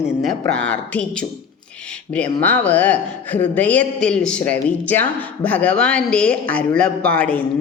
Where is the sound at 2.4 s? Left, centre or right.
Centre.